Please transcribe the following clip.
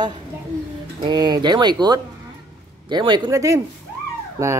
Nih, Jain mau ikut? Jain mau ikut nggak, Jain? Nah.